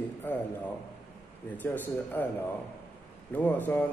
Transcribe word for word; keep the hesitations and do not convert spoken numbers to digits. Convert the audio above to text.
二楼，也就是二楼。如果说。